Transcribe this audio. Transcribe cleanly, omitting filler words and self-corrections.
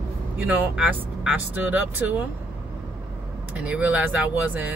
You know, I stood up to them, and they realized I wasn't.